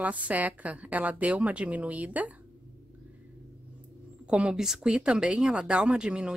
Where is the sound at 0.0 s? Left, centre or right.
Right.